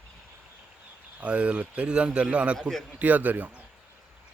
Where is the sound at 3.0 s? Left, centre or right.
Right.